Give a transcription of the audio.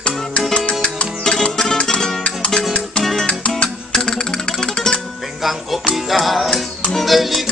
Vengan copitas de.